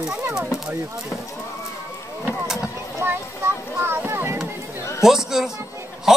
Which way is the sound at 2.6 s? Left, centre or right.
Right.